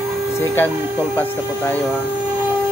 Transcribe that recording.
Second toll pass na po tayo ha.